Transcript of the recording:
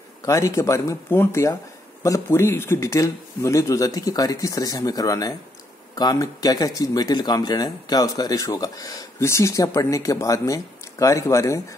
कार्य के बारे में पूर्णतया मतलब पूरी उसकी डिटेल नॉलेज हो जाती है कि कार्य किस तरह से हमें करवाना है, काम में क्या क्या चीज मटेरियल काम लेना है, क्या उसका रेशियो होगा। विशिष्टियां पढ़ने के बाद में कार्य के बारे में।